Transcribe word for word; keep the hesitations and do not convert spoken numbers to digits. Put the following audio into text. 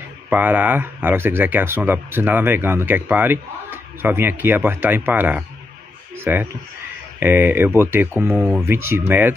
Parar, a hora que você quiser que a sonda, você está navegando, quer que pare, só vim aqui e apertar em parar, certo? É, eu botei como vinte metros.